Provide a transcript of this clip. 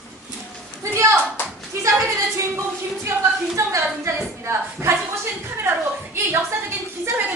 드디어 기자회견의 주인공 김주혁과 김정래가 등장했습니다. 가지고 오신 카메라로 이 역사적인 기자회견.